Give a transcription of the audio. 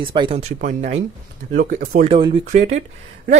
Python 3.9 folder will be created, right?